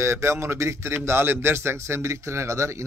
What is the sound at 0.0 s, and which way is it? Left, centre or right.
A man's voice, right.